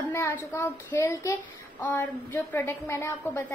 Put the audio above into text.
अब मैं आ चुका हूँ खेल के, और जो प्रोडक्ट मैंने आपको बताया।